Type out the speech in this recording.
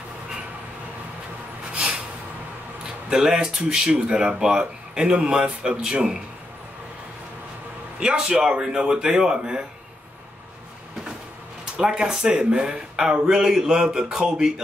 The last two shoes that I bought in the month of June. Y'all should already know what they are, man. Like I said, man, I really love the Kobe.